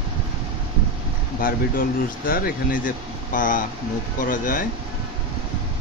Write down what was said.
Barbie doll rooster, এখানে যে পা মুভ করা যায়।